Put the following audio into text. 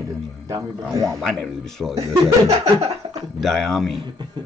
Dami I want my name to be spelled like this. Dyami.